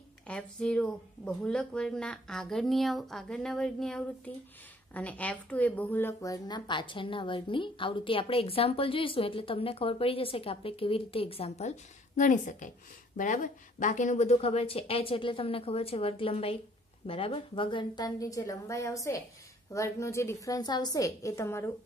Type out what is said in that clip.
F0 બહુલક વર્ગના આગળના વર્ગની આવૃત્તિ અને F2 એ બહુલક વર્ગના પાછળના વર્ગની આવૃત્તિ. આપણે એક્ઝામ્પલ જોઈશું એટલે તમને ખબર પડી જશે કે આપણે કેવી રીતે એક્ઝામ્પલ ગણી શકાય, બરાબર? બાકીનું બધું ખબર છે. એચ એટલે તમને ખબર છે વર્ગ લંબાઈ, બરાબર? વર્ગ અંતરની જે લંબાઈ આવશે, વર્ગનો જે ડિફરન્સ આવશે એ તમારું.